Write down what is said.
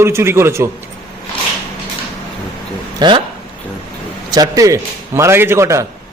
গরু চুরি করেছো? হ্যাঁ, চারটে। মারা গেছে কটা?